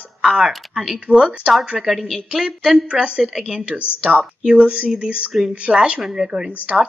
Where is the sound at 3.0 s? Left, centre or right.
Right.